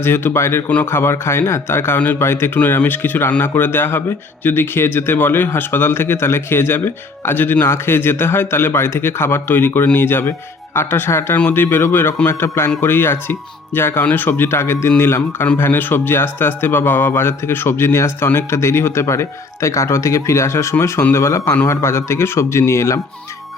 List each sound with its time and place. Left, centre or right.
0.0 s speech: left